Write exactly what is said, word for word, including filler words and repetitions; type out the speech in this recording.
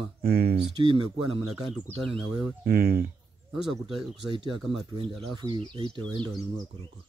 Mm. Sijui imekuwa namna gani tukutane na wewe. Mm. Naweza kuta- kusaidia kama tuende, alafu aite waende wanunue korokoro.